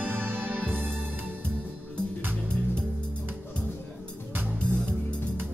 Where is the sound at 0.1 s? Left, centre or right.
Right.